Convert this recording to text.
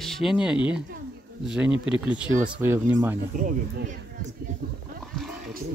И Женя переключила свое внимание.